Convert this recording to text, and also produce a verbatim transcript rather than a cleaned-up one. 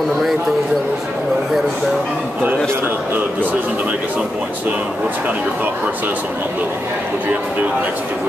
One of the main things that was, you know, had us down. You've got a, a decision to make at some point soon. What's kind of your thought process on, on the, what you have to do in the next few weeks?